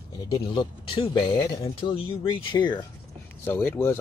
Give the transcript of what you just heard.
And it didn't look too bad until you reach here. So it was